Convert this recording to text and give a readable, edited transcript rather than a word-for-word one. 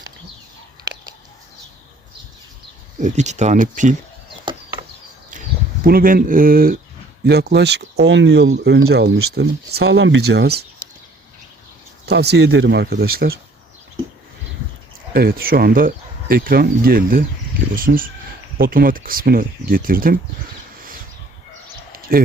Evet, iki tane pil. Bunu ben yaklaşık 10 yıl önce almıştım. Sağlam bir cihaz. Tavsiye ederim arkadaşlar. Evet, şu anda ekran geldi. Görüyorsunuz. Otomatik kısmını getirdim.